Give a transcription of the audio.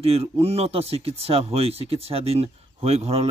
উন্নত চিকিৎসা হৈ চিকিৎসাধীন হৈ ঘৰলৈ।